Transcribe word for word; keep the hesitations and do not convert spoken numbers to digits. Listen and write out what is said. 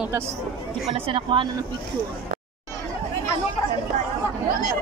Tapos, di pala siya nakuha na ng picture. Ano?